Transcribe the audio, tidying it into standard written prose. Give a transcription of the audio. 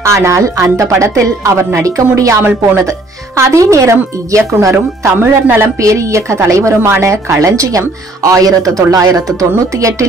ஆனால் அந்த படத்தில் அவர் நடிக்க முடியாமல் போனது. அதே நேரம் இயக்குனரும் தமிழர் நலம் பேரியக்க தலைவருமான களஞ்சியம் 1998